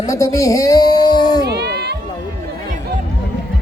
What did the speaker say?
มันจะมีแฮง